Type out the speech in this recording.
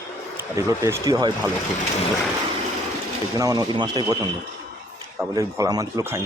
আর এগুলো টেস্টিও হয় ভালো, খুব সুন্দর। সেই জন্য আমার নদীর মাছটাই পছন্দ। তারপরে এই ভোলা মাছগুলো খাই।